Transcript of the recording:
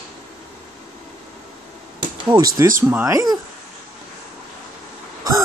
Oh, is this mine?